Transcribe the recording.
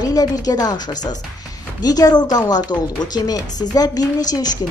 ilə birgə danışırsınız. Digər orqanlarda olduğu kimi sizə bir neçə iş günü.